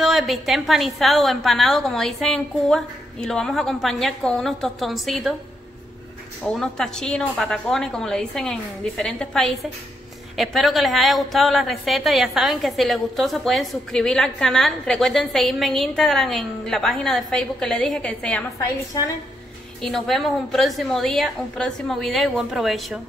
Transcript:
El bistec empanizado o empanado, como dicen en Cuba, y lo vamos a acompañar con unos tostoncitos o unos tachinos o patacones, como le dicen en diferentes países. Espero que les haya gustado la receta. Ya saben que si les gustó se pueden suscribir al canal. Recuerden seguirme en Instagram, en la página de Facebook que les dije que se llama Saily Channel. Y nos vemos un próximo día, un próximo video y buen provecho.